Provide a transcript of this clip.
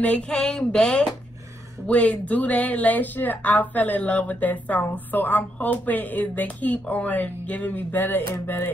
They came back with Do That last year. I fell in love with that song. So I'm hoping if they keep on giving me better and better.